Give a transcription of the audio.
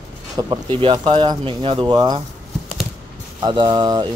Seperti biasa ya, mic-nya dua. Ada.